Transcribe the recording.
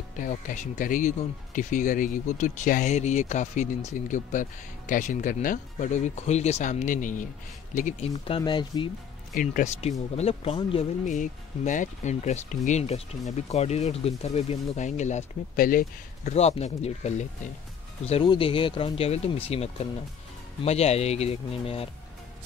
है। और cash in करेगी कौन? टिफ़ी करेगी। वो तो चाह रही है काफ़ी दिन से इनके ऊपर कैश इन करना, बट वो भी खुल के सामने नहीं है। लेकिन इनका मैच भी इंटरेस्टिंग होगा, मतलब क्राउन ज्वेल में एक मैच इंटरेस्टिंग ही इंटरेस्टिंग। अभी कॉडी और गुंथर पे भी हम लोग आएंगे लास्ट में, पहले रॉ अपना कंप्लीट कर लेते हैं। तो ज़रूर देखिएगा क्राउन ज्वेल, तो मिस ही मत करना, मज़ा आ जाएगी देखने में यार।